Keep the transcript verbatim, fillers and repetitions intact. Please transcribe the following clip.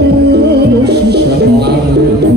Siswa.